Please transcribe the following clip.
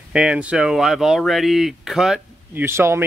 And so I've already cut, you saw me